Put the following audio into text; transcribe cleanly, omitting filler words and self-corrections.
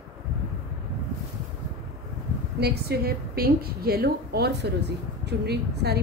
Next जो है pink, yellow और फिरोजी चुनरी सारी।